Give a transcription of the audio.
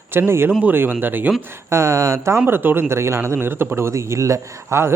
சென்னை எழும்பூரை வந்தடையும். தாம்பரத்தோடு இந்த ரயிலானது நிறுத்தப்படுவது இல்லை. ஆக